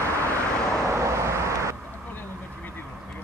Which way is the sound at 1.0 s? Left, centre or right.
Right.